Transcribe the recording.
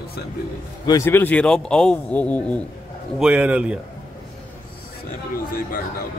Eu sempre uso. Conheci pelo cheiro, ó o goiano ali, ó. Sempre usei Bardahl.